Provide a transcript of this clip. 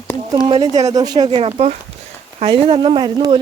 തുമ്മലും ജലദോഷമൊക്കെയാണ്. അപ്പോൾ അതിന് തന്ന മരുന്ന് പോലും.